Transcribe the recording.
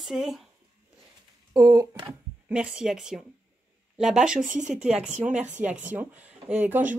C'est au Merci Action. La bâche aussi, c'était Action, Merci Action. Et quand je